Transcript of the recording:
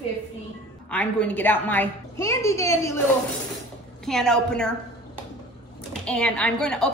50. I'm going to get out my handy dandy little can opener, and I'm going to open